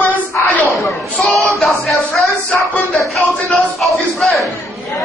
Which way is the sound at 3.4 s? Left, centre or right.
Centre.